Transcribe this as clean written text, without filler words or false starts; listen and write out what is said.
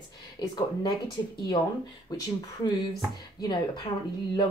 It's got negative ion, which improves, you know, apparently lung